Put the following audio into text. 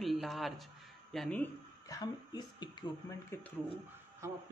Large, यानी हम इस इक्विपमेंट के थ्रू हम अपने।